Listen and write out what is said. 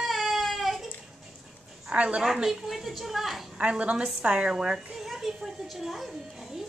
Our little Happy 4th of July. Our little Miss Firework. Say happy 4th of July, everybody.